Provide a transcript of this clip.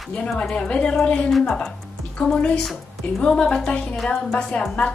Ya no van a haber errores en el mapa. ¿Y cómo lo hizo? El nuevo mapa está generado en base a